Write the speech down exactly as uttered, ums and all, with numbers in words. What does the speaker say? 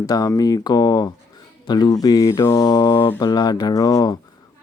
တာမိကောဘလူပေတောပလဒရော။